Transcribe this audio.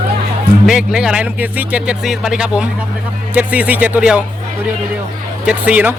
เลขอะไรน้ำกิน4774สวัสดีครับผม7447ตัวเดียว ตัวเดียวตัวเดียว 74เนาะ